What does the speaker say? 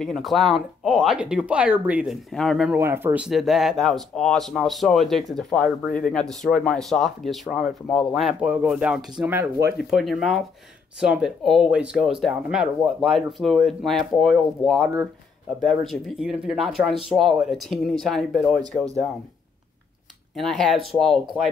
Being a clown, oh, I could do fire breathing. And I remember when I first did that, that was awesome. I was so addicted to fire breathing. I destroyed my esophagus from it, from all the lamp oil going down, because no matter what you put in your mouth, some of it always goes down. No matter what, lighter fluid, lamp oil, water, a beverage, even if you're not trying to swallow it, a teeny tiny bit always goes down. And I have swallowed quite